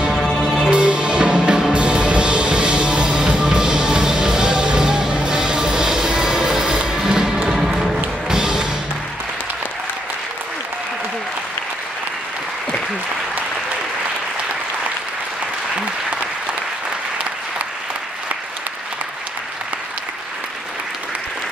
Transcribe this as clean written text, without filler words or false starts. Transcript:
(no speech)